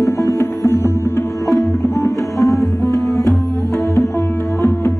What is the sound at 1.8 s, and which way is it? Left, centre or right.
Tabla, left.